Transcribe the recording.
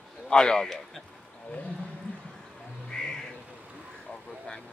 आ जाओ आ जाओ। और कोई फैन है?